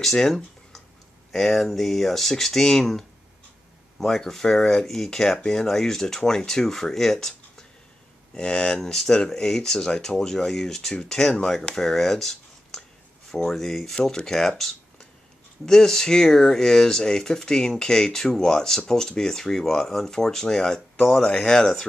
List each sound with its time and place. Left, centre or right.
0.0 s speech: centre